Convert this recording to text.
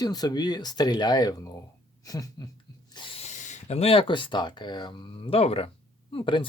Собі стріляє в ногу. Ну, якось так. Добре. Ну, в принципі.